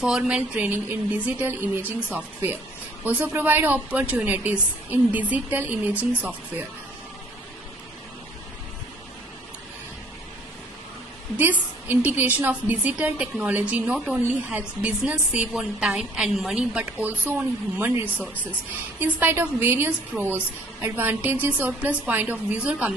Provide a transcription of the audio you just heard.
Formal training in digital imaging software. Also provide opportunities in digital imaging software. This integration of digital technology not only helps business save on time and money but also on human resources. In spite of various pros, advantages or plus point of visual